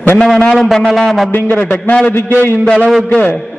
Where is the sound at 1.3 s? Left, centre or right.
Left.